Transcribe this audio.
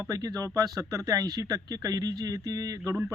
पैकी जवळपास 70 ते 80% कैरी जी आहे ती गळून.